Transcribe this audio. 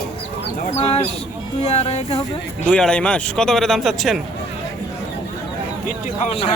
মাস 2-2.5 হবে। 2-2.5 মাস। কত করে দাম চাচ্ছেন?